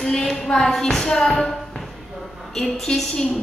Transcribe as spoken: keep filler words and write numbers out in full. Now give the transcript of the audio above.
Sleep while teacher is teaching.